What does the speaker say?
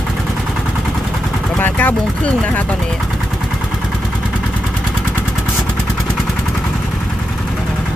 ประมาณ9:30นะคะ ตอนนี้